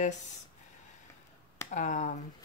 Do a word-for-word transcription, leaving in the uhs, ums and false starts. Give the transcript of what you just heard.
This, um,